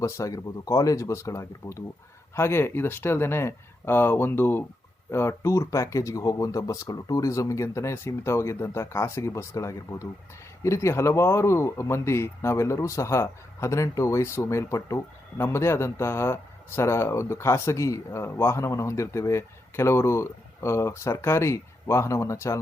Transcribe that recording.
Bus ಆಗಿರ್ಬೋದು, college ಬಸ್ಗಳಾಗಿರ್ಬೋದು. ಹಾಗೆ ಇದಷ್ಟೇ ಅಲ್ಲದೆ ಒಂದು ಟೂರ್ ಪ್ಯಾಕೇಜ್ಗೆ ಹೋಗುವಂಥ ಬಸ್ಗಳು, ಟೂರಿಸಮ್ಗೆ ಅಂತಲೇ ಸೀಮಿತವಾಗಿದ್ದಂಥ ಖಾಸಗಿ ಬಸ್ಗಳಾಗಿರ್ಬೋದು. ಈ ರೀತಿ ಹಲವಾರು ಮಂದಿ ನಾವೆಲ್ಲರೂ ಸಹ 18 ವಯಸ್ಸು ಮೇಲ್ಪಟ್ಟು ನಮ್ಮದೇ ಆದಂತಹ ಒಂದು ಖಾಸಗಿ ವಾಹನವನ್ನು ಹೊಂದಿರ್ತೇವೆ. ಕೆಲವರು ಸರ್ಕಾರಿ ವಾಹನವನ್ನು ಚಾಲನೆ.